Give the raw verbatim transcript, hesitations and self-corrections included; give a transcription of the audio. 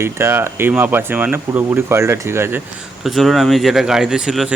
এইটা এই মাপ আছে, মানে পুরোপুরি কয়েলটা ঠিক আছে। তো চলুন, আমি যেটা গাড়িতে ছিল।